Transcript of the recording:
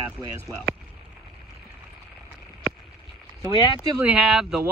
Pathway as well. So we actively have the